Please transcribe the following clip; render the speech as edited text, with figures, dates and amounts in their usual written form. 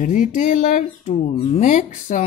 Retailer to make some.